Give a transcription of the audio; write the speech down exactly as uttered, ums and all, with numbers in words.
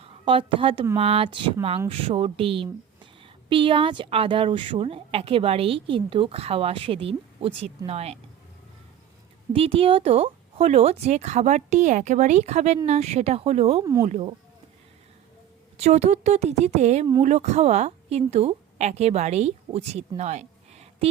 অর্থাৎ মাছ, মাংস, ডিম, পেঁয়াজ, আদা, রসুন একেবারেই কিন্তু খাওয়া সেদিন উচিত নয়। দ্বিতীয়ত হলো যে খাবারটি একেবারেই খাবেন না সেটা হলো মূলো। চতুর্থ তিথিতে মূলো খাওয়া কিন্তু একেবারেই উচিত নয়।